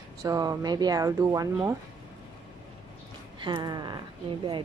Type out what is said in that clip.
So maybe I'll do one more. Maybe I